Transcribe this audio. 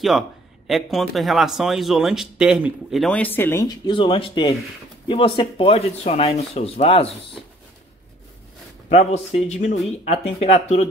Aqui, ó, é quanto em relação ao isolante térmico. Ele é um excelente isolante térmico. E você pode adicionar aí nos seus vasos para você diminuir a temperatura.